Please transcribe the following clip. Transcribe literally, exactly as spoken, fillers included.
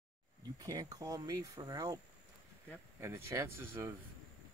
You can't call me for help. Yep. And the chances of